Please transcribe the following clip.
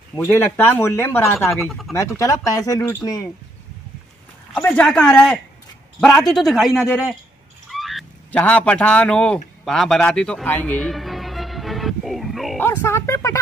मुझे लगता है मोहल्ले में बारात आ गई, मैं तो चला पैसे लूटने। अबे जा कहाँ रहा है, बाराती तो दिखाई ना दे रहे। जहाँ पठान हो वहाँ बाराती तो आएंगे ही। और साथ में।